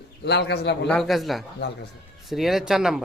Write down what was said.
লাল কাজলা বলে। লাল কাজলা। লাল কাজলা। সিরিয়ালের 4 নাম্বার।